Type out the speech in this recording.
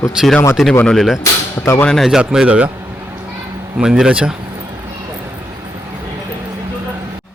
तो चिरा मातीने बनवलेला आहे. आता आपण आहे ना ह्याच्या आतमध्ये जाऊया मंदिराच्या.